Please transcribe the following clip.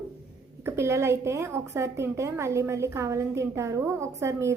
ఇక పిల్లలు అయితే ఒకసారి తింటే మళ్ళీ మళ్ళీ కావాలని తింటారు. ఒకసారి మీరు.